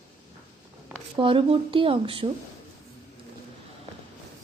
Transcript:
পরবর্তী অংশ।